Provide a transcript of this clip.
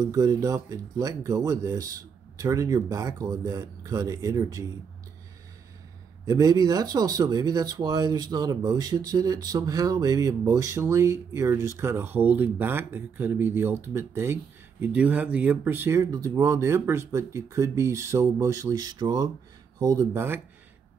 Good enough and letting go of this, turning your back on that kind of energy. And maybe that's why there's not emotions in it somehow. Maybe emotionally you're just kind of holding back. That could kind of be the ultimate thing. You do have the Empress here. Nothing wrong with the Empress, but you could be so emotionally strong, holding back.